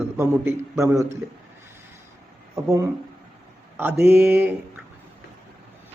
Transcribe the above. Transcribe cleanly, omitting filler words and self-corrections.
മമ്മൂട്ടി ഭ്രമയുഗത്തിൽ. അപ്പം അതേ.